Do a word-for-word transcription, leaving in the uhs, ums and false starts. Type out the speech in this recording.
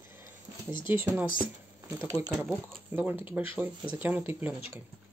Здесь у нас вот такой коробок довольно-таки большой, затянутый пленочкой.